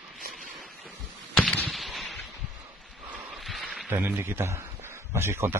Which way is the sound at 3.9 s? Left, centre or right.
Right.